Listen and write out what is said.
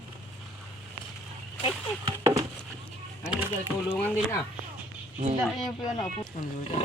Ano dyan, kulungan din ah. Hindi niyo po yan ako.